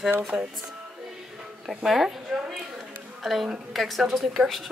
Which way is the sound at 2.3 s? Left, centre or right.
Right.